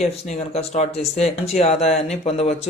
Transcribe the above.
ని కనుక స్టార్ట్ చేస్తే మంచి ఆదాయాన్ని పొందవచ్చు.